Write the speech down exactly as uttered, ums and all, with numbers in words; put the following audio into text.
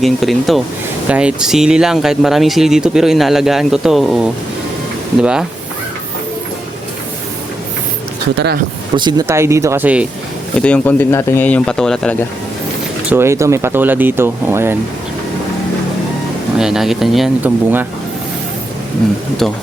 Ko rin to. Kahit sili lang, kahit maraming sili dito, pero inaalagaan ko to. Oh. 'Di ba? So tara, proceed na tayo dito kasi ito yung content natin ngayon, yung patola talaga. So ito, may patola dito. O ayan. O, ayan, nakita niyo yan, itong bunga. Mm, ito.